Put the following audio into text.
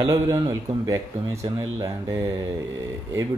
Hello everyone, welcome back to my channel and A.